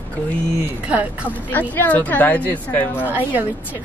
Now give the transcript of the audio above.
っこいい。かぶってみ。ちょっと大事に使います。アイラめっちゃ。